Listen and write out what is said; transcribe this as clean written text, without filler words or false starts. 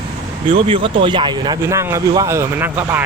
บิวว่าบิวก็ตัวใหญ่อยู่นะบิวนั่งแล้วบิวว่าเออมันนั่งสบาย